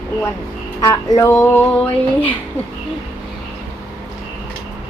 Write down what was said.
อ้วนอร่อย